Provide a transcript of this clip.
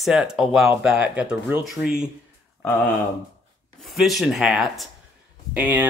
Set a while back, got the Realtree fishing hat, and